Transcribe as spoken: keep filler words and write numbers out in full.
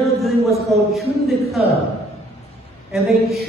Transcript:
Doing what's called Chundika. And they